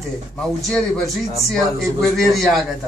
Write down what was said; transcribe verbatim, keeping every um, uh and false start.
Maugeri Patrizia e Guerrieri Agata.